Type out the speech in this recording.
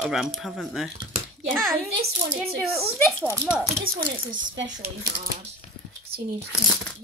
A ramp, haven't they? Yeah, with this one it's You can do it with this one, look. With this one it's especially hard. So you need to.